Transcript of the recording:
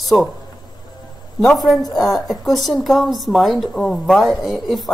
So now friends, a question comes mind, why if